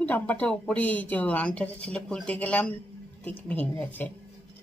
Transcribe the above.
ডাব্বাটা উপরেই যে আংটাটা ছিল খুলতে গেলাম, ঠিক ভেঙে গেছে।